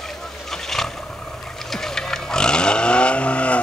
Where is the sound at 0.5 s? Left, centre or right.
Centre.